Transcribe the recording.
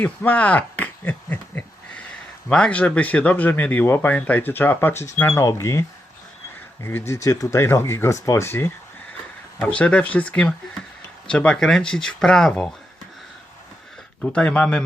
Mak! Mak, żeby się dobrze mieliło, pamiętajcie, trzeba patrzeć na nogi. Jak widzicie, tutaj nogi gosposi. A przede wszystkim trzeba kręcić w prawo. Tutaj mamy